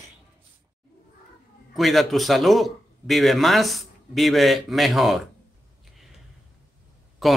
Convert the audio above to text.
Cuida tu salud, vive más, vive mejor. Con